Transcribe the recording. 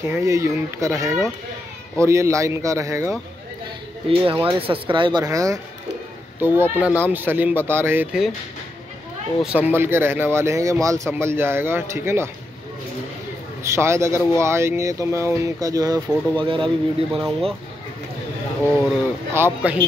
हैं। ये यूनिट का रहेगा और ये लाइन का रहेगा। ये हमारे सब्सक्राइबर हैं, तो वो अपना नाम सलीम बता रहे थे, वो संभल के रहने वाले हैं कि माल संभल जाएगा, ठीक है ना। शायद अगर वो आएंगे तो मैं उनका जो है फ़ोटो वगैरह भी वीडियो बनाऊंगा। और आप कहीं।